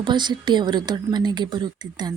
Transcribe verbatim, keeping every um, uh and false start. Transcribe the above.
ಶೋಭಾ ಶೆಟ್ಟಿ ಅವರು ದೊಡ್ಡ ಮನೆಗೆ ಬರುತ್ತಿದ್ದಂತೆ.